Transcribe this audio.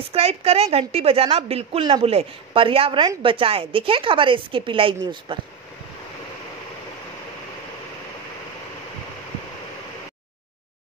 Subscribe करें, घंटी बजाना बिल्कुल न भूलें। पर्यावरण बचाएं। देखें खबर SKP live news पर।